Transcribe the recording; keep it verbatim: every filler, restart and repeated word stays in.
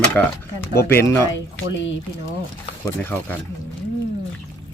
มันก็ บ่เป็นเนาะ โคลีพี่น้อง คนให้เข้ากัน อืม